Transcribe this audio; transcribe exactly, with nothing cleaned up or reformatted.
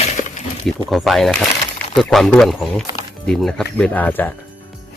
ขีดภูเขาไฟนะครับ เพื่อความร่วนของดินนะครับ เวลาจะ